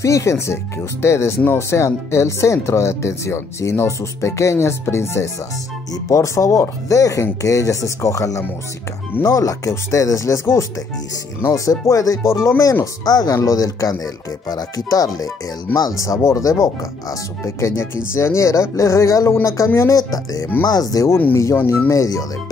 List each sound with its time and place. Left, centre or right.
0.0 s speech: left
12.2 s speech: left
13.0 s speech: left
17.6 s speech: left
19.9 s speech: left